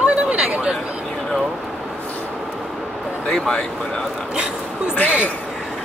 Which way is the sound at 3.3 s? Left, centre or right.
Centre.